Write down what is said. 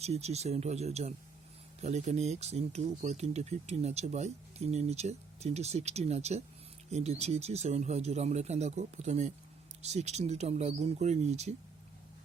33750 জন। তাহলে এখানে x into উপরে তিনটে 15 আছে, বাই তিনের নিচে তিনটে 16 আছে, ইন্টু 33750। আমরা এখানে দেখো, প্রথমে 16 দুটো আমরা গুণ করে নিয়েছি।